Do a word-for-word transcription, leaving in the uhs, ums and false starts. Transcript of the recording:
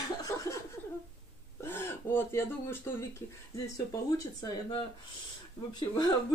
Вот, я думаю, что у Вики здесь все получится, и она, в общем,